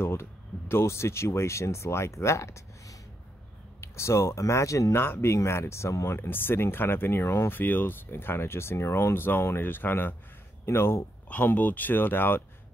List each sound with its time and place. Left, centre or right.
0.0 s speech: left
4.9 s speech: left
5.3 s speech: left
6.1 s speech: left
10.6 s speech: left
11.2 s speech: left